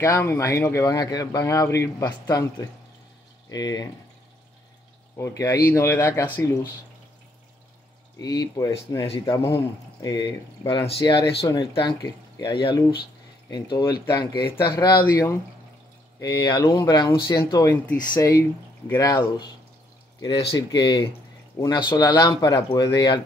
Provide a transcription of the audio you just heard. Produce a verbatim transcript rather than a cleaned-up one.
Acá me imagino que van a, van a abrir bastante, eh, porque ahí no le da casi luz. Y pues necesitamos eh, balancear eso en el tanque, que haya luz en todo el tanque. Estas Radion eh, alumbran un ciento veintiséis grados. Quiere decir que una sola lámpara puede